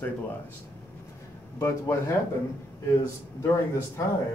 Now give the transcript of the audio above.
Stabilized. But what happened is during this time,